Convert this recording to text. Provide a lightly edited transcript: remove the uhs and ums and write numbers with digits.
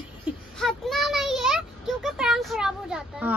हटना नहीं है क्योंकि प्रैंक खराब हो जाता है।